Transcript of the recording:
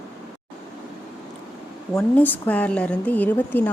1 ஸ்கொயர்லேருந்து 24.